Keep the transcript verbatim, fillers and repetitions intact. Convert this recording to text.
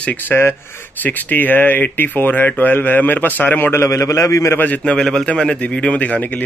Six है, sixty है, eighty four है, ट्वेल्व है, मेरे पास सारे मॉडल अवेलेबल है। अभी मेरे पास जितने अवेलेबल थे मैंने वीडियो में दिखाने के लिए।